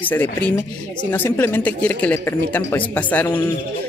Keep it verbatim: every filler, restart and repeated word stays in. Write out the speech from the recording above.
Se deprime, sino simplemente quiere que le permitan pues pasar un,